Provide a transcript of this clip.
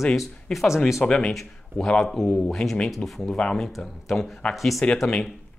Isso, e fazendo isso, obviamente, o rendimento do fundo vai aumentando. Então, aqui seria também